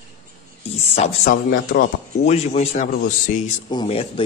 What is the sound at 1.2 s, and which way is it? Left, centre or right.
Speech, left.